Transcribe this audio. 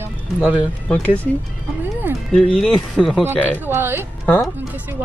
Love you. Want kissy? I'm eating. You're eating? Okay. Want kiss you while I eat? Huh? Want kiss you while